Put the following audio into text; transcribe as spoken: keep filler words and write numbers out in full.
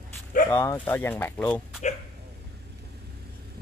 Có có gian bạc luôn.